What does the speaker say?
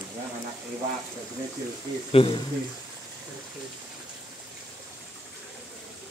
Anak iwak, jenenge silvis.